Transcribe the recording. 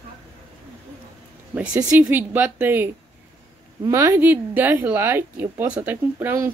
Mas se esse vídeo bater mais de 10 likes, eu posso até comprar um.